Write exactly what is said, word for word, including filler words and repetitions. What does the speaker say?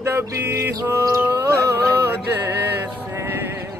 दबी हो जैसे।